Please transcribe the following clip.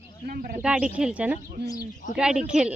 गाडी खेळच्या ना, गाडी खेळ.